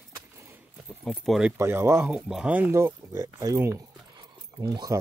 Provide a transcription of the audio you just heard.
Vamos por ahí para allá abajo, bajando, porque hay un